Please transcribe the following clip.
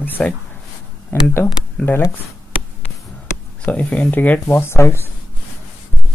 Side into del x. So if you integrate both sides,